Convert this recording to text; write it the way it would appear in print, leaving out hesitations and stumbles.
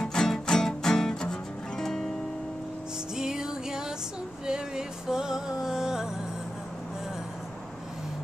Still got so very far.